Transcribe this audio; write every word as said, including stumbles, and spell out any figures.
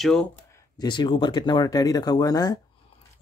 जो जेसीबी के ऊपर कितना बड़ा टेडी रखा हुआ है ना।